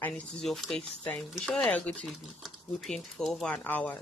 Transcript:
and it is your first time, be sure that you're going to be whipping for over an hour.